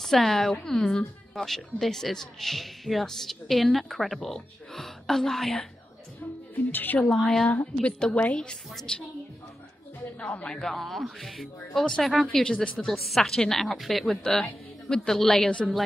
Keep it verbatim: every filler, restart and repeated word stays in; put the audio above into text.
So, hmm, gosh, this is just incredible. Alaïa. Vintage Alaïa with the waist. Oh my gosh. Also, how cute is this little satin outfit with the with the layers and layers?